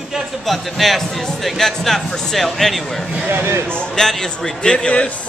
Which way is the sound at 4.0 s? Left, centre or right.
Centre.